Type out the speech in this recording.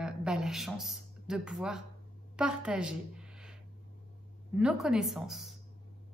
La chance de pouvoir partager nos connaissances.